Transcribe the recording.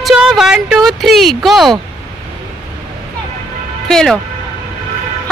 1 2 3 गो, खेलो।